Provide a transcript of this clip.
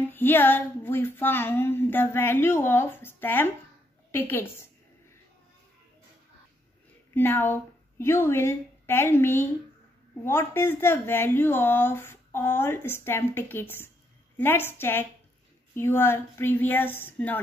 Here we found the value of stamp tickets. Now you will tell me what is the value of all stamp tickets. Let's check your previous knowledge.